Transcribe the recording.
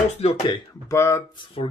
Mostly okay, but for